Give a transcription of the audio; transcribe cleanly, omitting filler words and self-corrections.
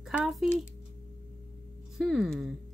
Coffee?